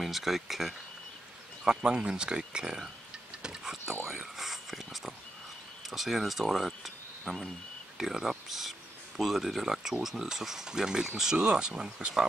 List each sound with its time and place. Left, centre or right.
0.0 s speech: centre
1.6 s speech: centre
3.4 s whispering: centre
3.8 s whispering: right
4.1 s a sound: centre
5.9 s speech: centre